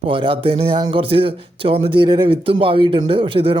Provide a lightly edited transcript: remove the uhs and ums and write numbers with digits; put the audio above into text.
പോരാത്തതിന് ഞാൻ കുറച്ച് ചുവന്ന ചീരയുടെ വിത്തും പാവിയിട്ടുണ്ട്. പക്ഷേ ഇതുവരെ